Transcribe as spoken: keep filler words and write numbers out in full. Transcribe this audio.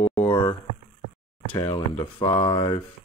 four, tail into five,